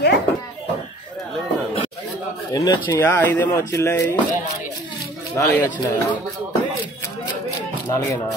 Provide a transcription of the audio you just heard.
ఎన్ని వచ్చినాయా? ఐదేమో వచ్చినాయి, నాలుగే వచ్చినాయా? నాలుగేనా?